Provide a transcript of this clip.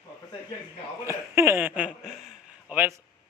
ไปใส่เกียร์สีขาวก็ได้ เอาไป